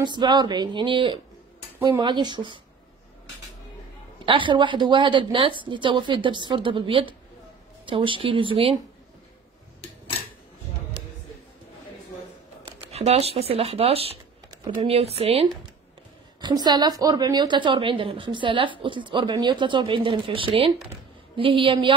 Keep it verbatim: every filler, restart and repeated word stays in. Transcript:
سبعة وربعين. يعني المهم غادي نشوف آخر واحد هو هذا البنات اللي تا هو فيه الدب صفر دب الأبيض، تا هو شكيلو زوين. حداش فاصلة حداش، ربعمية وتسعين، خمسة آلاف وربعمية وثلاثة وربعين درهم، خمسة آلاف وربعمية وثلاثة وربعين درهم في عشرين اللي هي مية.